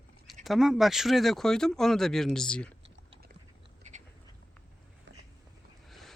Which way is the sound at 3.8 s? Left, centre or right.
Right.